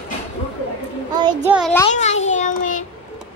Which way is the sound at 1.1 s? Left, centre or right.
Centre.